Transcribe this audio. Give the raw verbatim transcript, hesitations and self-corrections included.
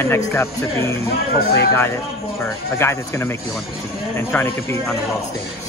Next step to being hopefully a guy that, or a guy that's gonna make the Olympic team and trying to compete on the world stage.